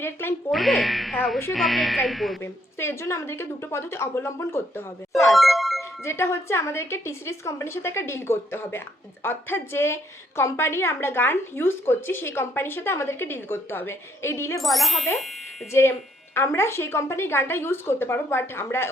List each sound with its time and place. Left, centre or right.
0.0 s speech: left
0.5 s speech: centre
2.4 s a woman's voice: left
5.3 s music: centre
6.0 s a woman's voice: left
14.6 s speech: centre
15.7 s a woman's voice: left